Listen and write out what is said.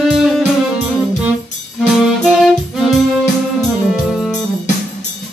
(no speech)